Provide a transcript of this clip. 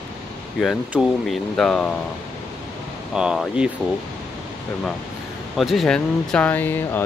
原住民的衣服，对吗？我之前在。